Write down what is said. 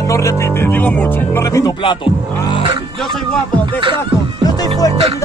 No repite, digo mucho, no repito plato. Yo soy guapo, destaco, yo estoy fuerte.